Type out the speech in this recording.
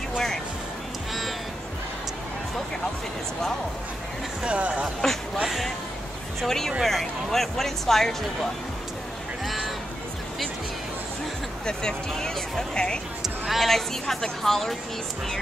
You wearing? Love your outfit as well. Love it. So what are you wearing? What inspired your look? The 50s. The 50s? Yeah. Okay. And I see you have the collar piece here.